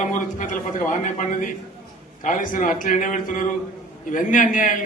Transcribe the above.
ఎత్తిపోతల పథకం ఆనే పన్నది, కాళేశ్వరం అట్లే ఎండబెడుతున్నారు. ఇవన్నీ అన్యాయాలు.